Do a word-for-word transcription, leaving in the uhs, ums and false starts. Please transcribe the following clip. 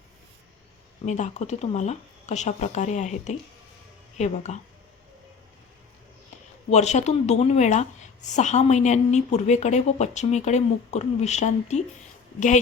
मी दाखवते तुम्हाला कशा प्रकारे आहे ते. हे बघा, वर्षातून दोन वेळा सहा महिन्यांनी पूर्वेकडे व पश्चिमेकडे मुख करून विश्रांती घ्यायची.